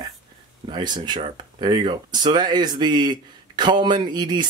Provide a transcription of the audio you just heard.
Nice and sharp. There you go. So that is the Cullmann EDC